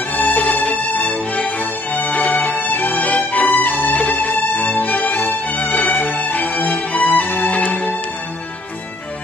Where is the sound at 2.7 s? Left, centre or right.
Left.